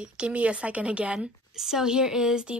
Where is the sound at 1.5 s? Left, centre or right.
Centre.